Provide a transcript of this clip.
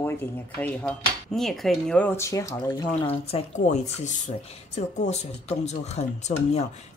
多一点也可以哈。你也可以牛肉切好了以后呢，再过一次水，这个过水的动作很重要。